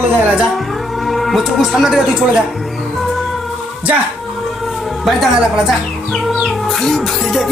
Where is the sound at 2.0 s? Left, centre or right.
Centre.